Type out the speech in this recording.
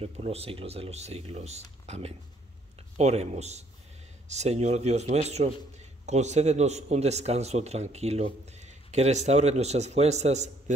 Por los siglos de los siglos. Amén. Oremos. Señor Dios nuestro, concédenos un descanso tranquilo, que restaure nuestras fuerzas.